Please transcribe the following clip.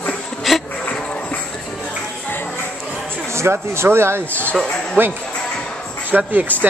She's got the, show the eyes, so, wink. She's got the extended.